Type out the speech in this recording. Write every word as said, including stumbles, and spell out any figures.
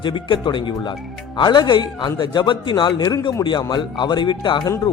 ஜெபிக்கத் தொடங்கியுள்ளார். அழகை அந்த ஜபத்தினால் நெருங்க முடியாமல் அவரை விட்டு அகன்று.